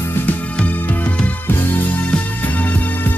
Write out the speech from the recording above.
(no speech)